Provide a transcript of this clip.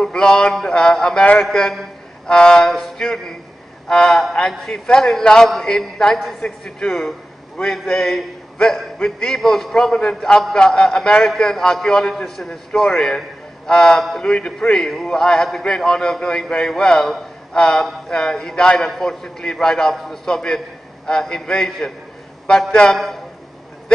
Blonde American student, and she fell in love in 1962 with the most prominent American archaeologist and historian, Louis Dupree, who I had the great honor of knowing very well. He died, unfortunately, right after the Soviet invasion. But